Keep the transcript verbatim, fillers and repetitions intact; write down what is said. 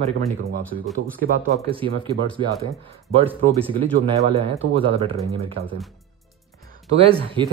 मैं रिकमेंड नहीं करूँगा आप सभी को। तो उसके बाद तो आपके C M F के बड्स भी आते हैं, buds pro basically जो नए वाले आए हैं, तो वो ज़्यादा बेटर रहेंगे मेरे ख्याल से। तो गाइज़ ये थे।